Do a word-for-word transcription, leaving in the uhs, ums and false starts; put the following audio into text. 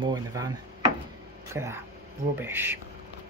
More in the van. Look at that rubbish.